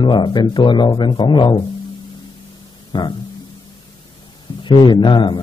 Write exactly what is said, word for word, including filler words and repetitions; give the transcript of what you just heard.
ว่าเป็นตัวเราเป็นของเรา ชี้หน้า